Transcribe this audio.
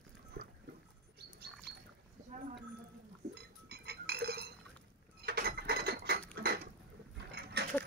Çok.